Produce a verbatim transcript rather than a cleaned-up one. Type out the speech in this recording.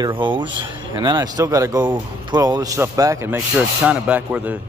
Hose, and then I still gotta go put all this stuff back and make sure it's kinda back where the